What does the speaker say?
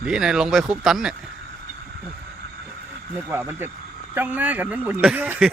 ดีนะ ลงไปคุบตันเนี่ย นึกว่ามันจะจ้องหน้ากั๋นมันบ่หนีวะ